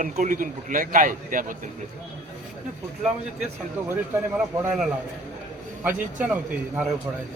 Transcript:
कणकवलीतून फुटलाय, काय त्याबद्दल? नाही, फुटला म्हणजे तेच सांगतो, वरिष्ठांनी मला फोडायला लावला. माझी इच्छा नव्हती नारळ फोडायची.